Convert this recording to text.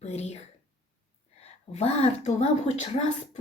Пиріг. Варто вам хоч раз.